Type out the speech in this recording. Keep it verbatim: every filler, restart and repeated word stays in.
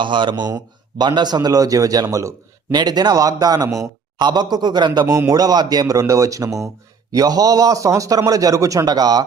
ఆహారము, బండసందులో జీవజలములు. నేటి దిన వాగ్దానము హబక్కూకు గ్రంథము మూడవ అధ్యాయం రెండవ వచనము. యెహోవా సంవత్సరములు జరుగుచుండగా.